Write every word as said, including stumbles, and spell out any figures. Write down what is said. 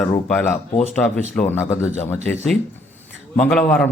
రూపాయల పోస్టాఫీస్లో నగదు జమ చేసి మంగళవారం.